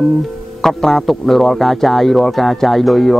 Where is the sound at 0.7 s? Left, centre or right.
Centre.